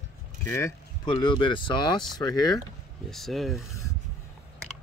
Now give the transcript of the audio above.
Okay, put a little bit of sauce right here. Yes, sir.